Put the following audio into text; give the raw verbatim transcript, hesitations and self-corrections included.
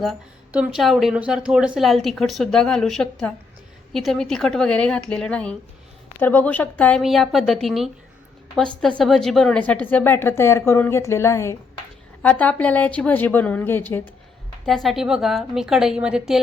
तुमच्या आवडीनुसार थोडंसं लाल तिखटसुद्धा घालू शकता. इथं मी तिखट वगैरे घातलेलं नाही. तर बघू शकताय, मी या पद्धतीने मस्त असं भजी बनवण्यासाठीचं बॅटर तयार करून घेतलेलं आहे. आता आपल्याला याची भजी बनवून घ्यायची आहेत. त्यासाठी बघा, मी कढईमध्ये तेल.